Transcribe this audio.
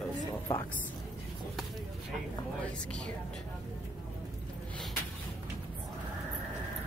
Little fox. He's cute.